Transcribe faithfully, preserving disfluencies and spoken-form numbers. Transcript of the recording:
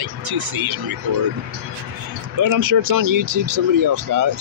To see and record. But I'm sure it's on YouTube. Somebody else got it.